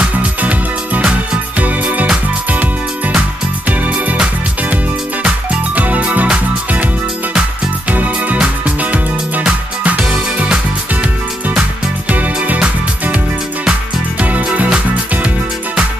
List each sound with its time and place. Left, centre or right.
0.0 s music: right
5.2 s music: right
7.9 s music: right